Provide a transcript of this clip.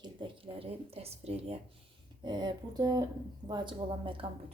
Şəkildəkiləri təsvir eləyək. Burada vacib olan məqam budur.